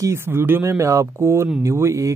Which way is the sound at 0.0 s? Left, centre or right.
Right.